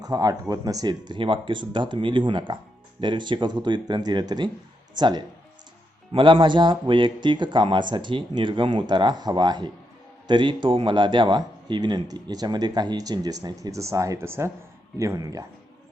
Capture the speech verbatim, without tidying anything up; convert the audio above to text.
आठवत नसेल तर हे वाक्यसुद्धा तुम्ही लिहू नका, डायरेक्ट शिकत होतो इथपर्यंत लिहिलं तरी चालेल. मला माझ्या वैयक्तिक कामासाठी निर्गम उतारा हवा आहे, तरी तो मला द्यावा ही विनंती. याच्यामध्ये काही चेंजेस नाहीत, हे जसं आहे तसं लिहून घ्या.